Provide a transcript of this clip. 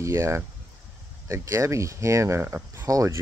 The Gabbie Hanna apology.